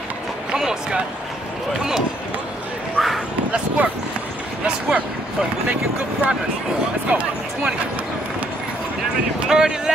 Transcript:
Come on, Scott. Come on. Let's work. Let's work. We're making good progress. Let's go. 20. 30 left.